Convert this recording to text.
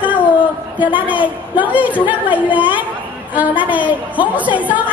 阁有著咱的荣誉主任委员，咱的洪水松。